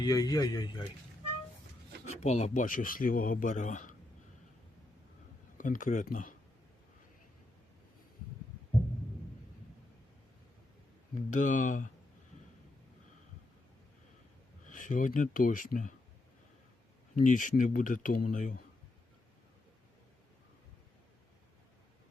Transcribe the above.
Яй-яй-яй-яй. Спалах бачу з лівого берега. Конкретно. Да. Сьогодні точно ніч не буде томною.